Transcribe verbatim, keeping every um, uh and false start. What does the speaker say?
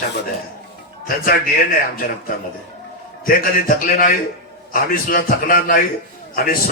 मध्ये आहे. त्यांचा डीएनए आमच्या रक्तामध्ये. ते कधी थकले नाही, आम्ही सुद्धा थकणार नाही आणि.